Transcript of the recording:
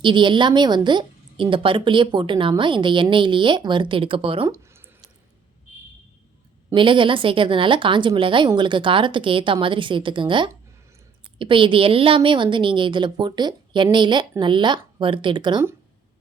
இது எல்லாமே வந்து இந்த பருப்புலேயே போட்டு நாம் இந்த எண்ணெயிலேயே வறுத்து எடுக்க போகிறோம். மிளகெல்லாம் சேர்க்கறதுனால காஞ்ச மிளகாய் உங்களுக்கு காரத்துக்கு ஏற்ற மாதிரி சேர்த்துக்குங்க. இப்போ இது எல்லாமே வந்து நீங்கள் இதில் போட்டு எண்ணெயில் நல்லா வறுத்து எடுக்கணும்.